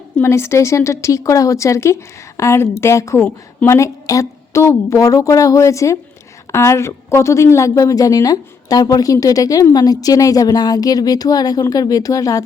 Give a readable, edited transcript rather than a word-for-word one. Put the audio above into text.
মানে স্টেশনটা ঠিক করা হচ্ছে আর কি। আর দেখো মানে এত বড় করা হয়েছে, আর কতদিন লাগবে আমি জানি না। তারপর কিন্তু এটাকে মানে চেনাই যাবে না, আগের বেথুয়া আর এখনকার বেথুয়া। রাত।